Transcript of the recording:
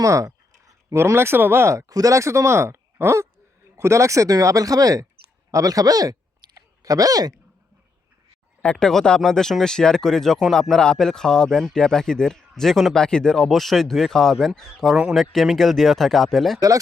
মা গরম লাগছে বাবা, ক্ষুধা লাগছে তোমার? হ্যাঁ, ক্ষুধা লাগছে? তুমি আপেল খাবে? আপেল খাবে? খাবে? একটা কথা আপনাদের সঙ্গে শেয়ার করি, যখন আপনারা আপেল খাওয়াবেন টিয়া পাখিদের, যে কোনো পাখিদের অবশ্যই ধুয়ে খাওয়াবেন, কারণ অনেক কেমিক্যাল দেওয়া থাকে আপেলে।